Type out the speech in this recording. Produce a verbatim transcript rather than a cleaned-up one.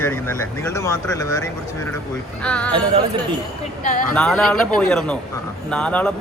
വിചാരിക്കുന്നല്ലേ? നിങ്ങളുടെ മാത്രമല്ല, വേറെയും കുറച്ച് പേരുടെ പോയിട്ടുണ്ട്. അതിലൊരാളെ കിട്ടി. നാലാളെ പോയിരുന്നു, നാലാളെ.